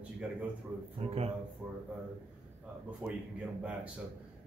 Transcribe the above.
You got to go through before you can get them back. So.